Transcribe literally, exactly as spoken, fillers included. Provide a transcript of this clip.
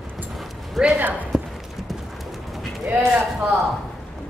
Rhythm. Beautiful.